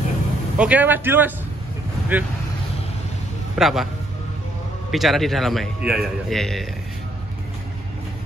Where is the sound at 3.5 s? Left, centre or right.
Centre.